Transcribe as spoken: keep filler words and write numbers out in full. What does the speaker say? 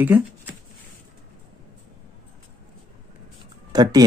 ठीक है, थर्टी।